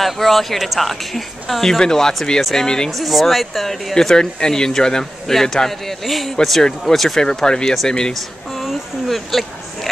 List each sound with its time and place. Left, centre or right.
0.0 s speech: centre
2.9 s speech: centre
3.9 s speech: centre
7.2 s speech: centre
8.6 s speech: centre